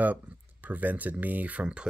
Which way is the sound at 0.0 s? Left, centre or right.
Centre.